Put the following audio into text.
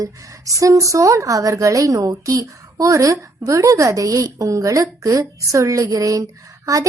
சிம்சோன் அவர்களை நோக்கி, ஒரு விடுகதையை உங்களுக்கு சொல்லுகிறேன். அதை